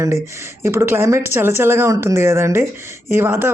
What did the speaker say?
ఇప్పుడు క్లైమేట్ చల్లచల్లగా ఉంటుంది కదండి. ఈ వాతావరణం.